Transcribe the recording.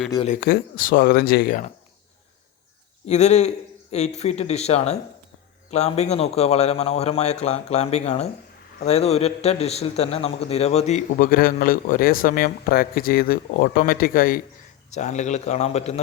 വീഡിയോയിലേക്ക് സ്വാഗതം ചെയ്യുകയാണ്. ഇതൊരു 8 ഫീറ്റ് ഡിഷാണ്. ക്ലാമ്പിങ് നോക്കുക, വളരെ മനോഹരമായ ക്ലാമ്പിംഗ് ആണ്. അതായത് ഒരൊറ്റ ഡിഷിൽ തന്നെ നമുക്ക് നിരവധി ഉപഗ്രഹങ്ങൾ ഒരേ സമയം ട്രാക്ക് ചെയ്ത് ഓട്ടോമാറ്റിക്കായി ചാനലുകൾ കാണാൻ പറ്റുന്ന.